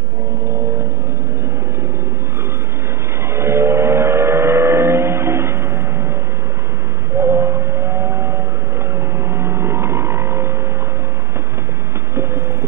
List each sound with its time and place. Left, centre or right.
3.3 s vehicle: right
7.2 s vehicle: right